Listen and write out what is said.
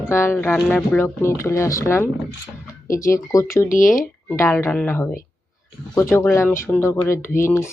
সকাল রান্নার ব্লগ নিয়ে চলে আসলাম। এই যে কচু দিয়ে ডাল রান্না হবে। কচুগুলো আমি সুন্দর করে ধুয়ে নিছি।